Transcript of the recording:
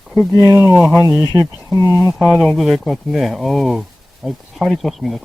크기는 뭐 한 23, 4 정도 될 것 같은데, 어우, 살이 쪘습니다.